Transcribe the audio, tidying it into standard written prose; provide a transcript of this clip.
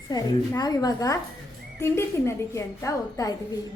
ಸರಿ, ನಾವಿವಾಗ ತಿಂಡಿ ತಿನ್ನೋದಕ್ಕೆ ಅಂತ ಹೋಗ್ತಾ ಇದ್ದೀವಿ.